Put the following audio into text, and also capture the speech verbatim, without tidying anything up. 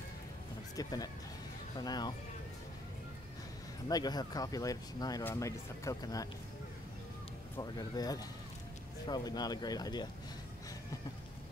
But I'm skipping it for now. I may go have coffee later tonight, or I may just have coconut before I go to bed. It's probably not a great idea.